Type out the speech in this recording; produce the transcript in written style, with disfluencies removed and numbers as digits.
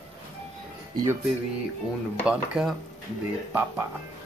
Y yo pedí un vodka de papa.